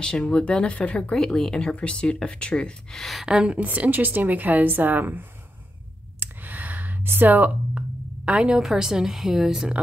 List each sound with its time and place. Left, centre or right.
0.0 s speech: centre
1.1 s speech: centre
1.6 s speech: left
3.0 s speech: centre
3.3 s a woman's voice: right
6.1 s a sound: right
8.3 s a woman's voice: right
8.6 s a woman's voice: centre